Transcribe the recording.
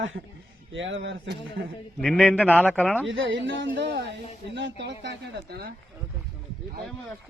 7 ವರ್ಷ. ನಿನ್ನೆಯಿಂದ ನಾಲ್ಕಲ್ಲಣ್ಣ. ಇದು ಇನ್ನೊಂದು ತೊಳಕ್ ಹಾಕೊಂಡತ್ತಣ್ಣ.